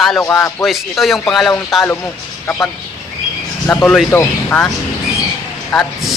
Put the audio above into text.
Talo ka, pues ito yung pangalawang talo mo kapag natuloy ito, ha? At